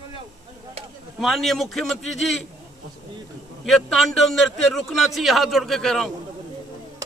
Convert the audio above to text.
माननीय मुख्यमंत्री जी, ये तांडव नृत्य रुकना चाहिए, हाथ जोड़ के कह रहा हूं।